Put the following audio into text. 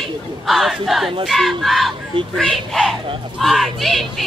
Unless he can appeal it, I guess.